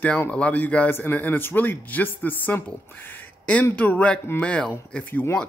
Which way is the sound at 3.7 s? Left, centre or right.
Centre.